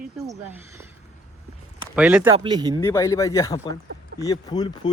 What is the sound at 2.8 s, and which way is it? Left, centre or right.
A man's voice, centre.